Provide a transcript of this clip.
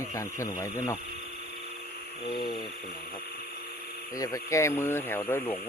มีการเคลื่อนไหวด้วยเนาะ เอ๊ะ เป็นหยังครับ เดี๋ยวจะไปแก้มือแถวดอยหลวง